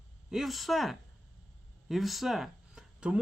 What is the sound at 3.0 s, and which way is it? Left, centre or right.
Speech, right.